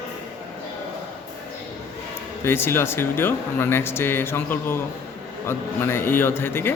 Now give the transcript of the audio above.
তো এই ছিল আজকের ভিডিও। আমরা নেক্সটে সংকল্প মানে এই অধ্যায় থেকে।